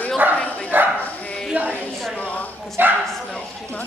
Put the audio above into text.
Real thing, they don't use hay, they use straw, because hay smells too much.